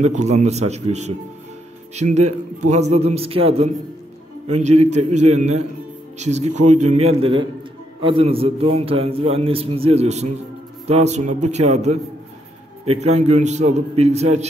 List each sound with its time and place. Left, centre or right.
0.0 s a man's voice: right